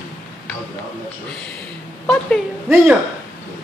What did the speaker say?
Niño.